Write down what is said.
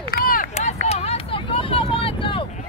Hustle, hustle, go Alonzo!